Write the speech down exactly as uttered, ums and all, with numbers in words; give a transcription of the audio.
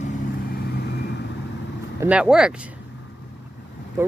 And that worked. But